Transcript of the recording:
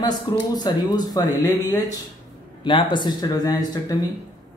Screws are used for LAVH, lap assisted vaginal hysterectomy.